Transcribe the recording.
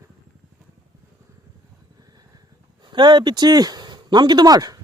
এই পিচ্ছি, নাম কি তোমার?